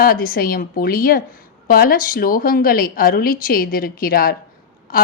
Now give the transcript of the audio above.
அதிசயம் பொழிய பல ஸ்லோகங்களை அருளிச் செய்திருக்கிறார்.